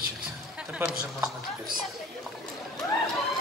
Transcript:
Тепер вже можна тобі все.